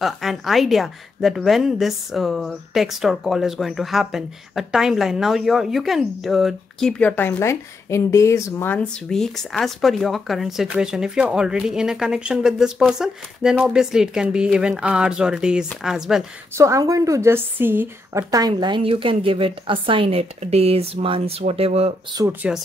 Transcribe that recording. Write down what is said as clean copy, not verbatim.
an idea that when this text or call is going to happen, a timeline. Now you can keep your timeline in days, months, weeks, as per your current situation. If you're already in a connection with this person, then obviously it can be even hours or days as well. So I'm going to just see a timeline. You can give it, assign it days, months, whatever suits your